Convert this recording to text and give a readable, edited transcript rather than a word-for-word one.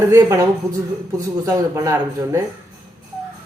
பண்ணாமல் புதுசு புதுசு புதுசாக கொஞ்சம் பண்ண ஆரம்பித்தோடனே.